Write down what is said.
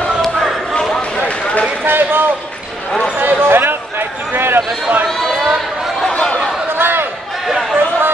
Go to your table. Go to your table. Head up. Hey, keep your head up. That's fine.